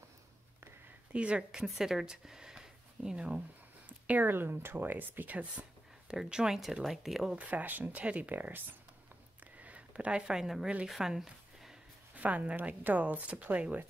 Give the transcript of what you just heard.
These are considered, you know, heirloom toys because they're jointed like the old-fashioned teddy bears. But I find them really fun. They're like dolls to play with.